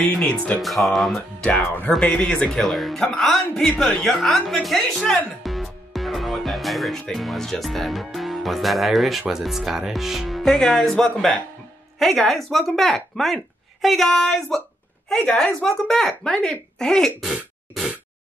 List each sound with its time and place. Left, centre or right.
0.1 s speech: centre
1.4 s speech: left
2.4 s speech: centre
5.4 s music: centre
7.1 s speech: centre
17.2 s throat clearing: centre